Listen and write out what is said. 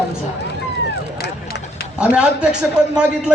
आमचा. आम्ही अध्यक्षपद मागितलं.